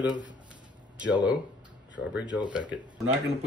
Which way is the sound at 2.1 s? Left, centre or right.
Centre.